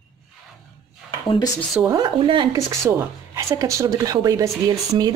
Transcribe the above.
ونبسبسوها ولا نكسكسوها حتى كتشرب ديك الحبيبات ديال السميده.